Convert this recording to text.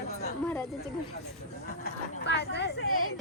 महाराजाच्या घरी. पागल.